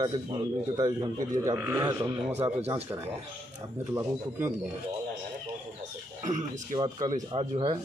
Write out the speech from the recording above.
धमकी दिए कि आप दिए हैं तो हम वहाँ से आपसे जांच कराएंगे, आप मेरे लाभुक को क्यों दिए हैं। इसके बाद कल आज जो है।